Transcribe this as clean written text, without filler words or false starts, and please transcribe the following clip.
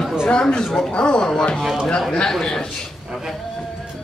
I don't want to watch that match. Okay.